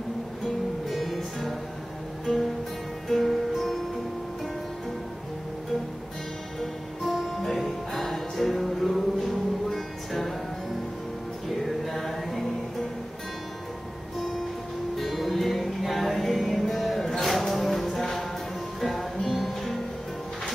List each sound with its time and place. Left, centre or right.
0.8 s music: centre
6.6 s music: centre
11.6 s music: centre
15.0 s music: centre